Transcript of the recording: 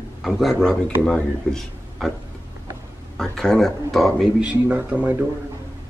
I'm glad Robin came out here because I kind of thought maybe she knocked on my door.